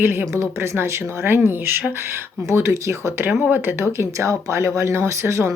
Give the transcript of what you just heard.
Пільги було призначено раніше, будуть їх отримувати до кінця опалювального сезону.